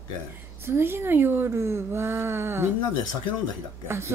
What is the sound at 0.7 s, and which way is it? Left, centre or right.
Speech, right.